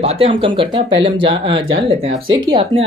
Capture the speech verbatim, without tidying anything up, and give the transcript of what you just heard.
बातें हम कम करते हैं, पहले हम जा, जान लेते हैं आपसे कि आपने।